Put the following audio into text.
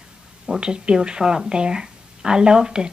Which is beautiful up there. I loved it.